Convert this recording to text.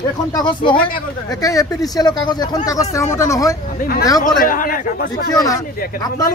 এইখন কাগজ নহয়, একেই APDCLৰ কাগজ, এখন কাগজ তেওঁৰ মতে নহয়। তেওঁ ক'লে লিখি অনা আপোনালোক।